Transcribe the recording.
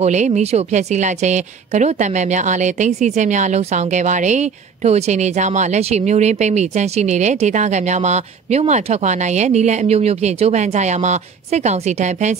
ကိုလည်း မီးရှို့ဖျက်ဆီးလိုက်ခြင်း ကရုတံမန်များအားလည်း သိမ်းဆည်းခြင်းများ လှုပ်ဆောင်ခဲ့ပါတယ်။ ထိုအခြေအနေကြားမှာ လက်ရှိမြို့ရင်းပိတ်မိကြန့်ရှိနေတဲ့ ဒေသခံများမှာ မြို့မှထွက်ခွာနိုင်ရန် နည်းလမ်းအမျိုးမျိုးဖြင့် ကြိုးပမ်းကြရာမှာ စစ်ကောင်စီထံဖမ်း